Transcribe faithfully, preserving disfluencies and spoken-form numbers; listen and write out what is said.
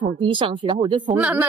从一上去，然后我就从慢慢。